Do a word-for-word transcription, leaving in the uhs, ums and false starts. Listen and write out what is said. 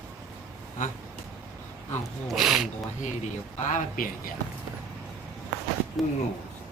ฮะ อ้าวโหแต่งตัวให้ดีป้าไปเปลี่ยนแก โง่